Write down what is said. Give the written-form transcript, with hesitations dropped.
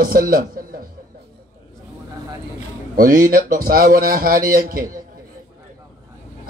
Sallam. O wi neɗɗo sa wona haaliyanke.